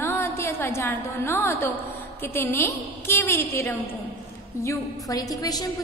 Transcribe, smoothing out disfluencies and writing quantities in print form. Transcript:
ન હતી અથવા જાણતો ન હતો કે તેને કેવી રીતે રમવું. યુ ફરીથી ક્વેશ્ચન.